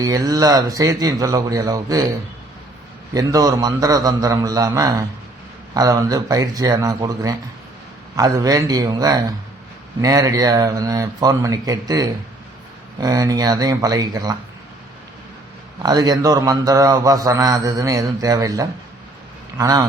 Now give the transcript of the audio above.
எல்லா விஷயத்தையும் சொல்லக்கூடிய அளவுக்கு எந்த ஒரு மந்திர தந்திரம் இல்லாமல் அதை வந்து பயிற்சியாக நான் கொடுக்குறேன். அது வேண்டியவங்க நேரடியாக வந்து ஃபோன் பண்ணி கேட்டு நீங்கள் அதையும் பழகிக்கலாம். அதுக்கு எந்த ஒரு மந்திரம் உபாசனை அது இதுன்னு எதுவும் தேவையில்லை. ஆனால்.